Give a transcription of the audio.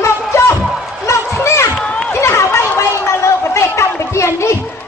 មកចុះមកឈ្នះឈ្នះអ្វីអ្វីនៅលើប្រទេសកម្ពុជានេះ។